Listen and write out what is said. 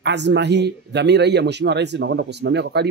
Azma hii, dhamira hii ya Mheshimiwa Rais tunakwenda kusimamia kwa karibu.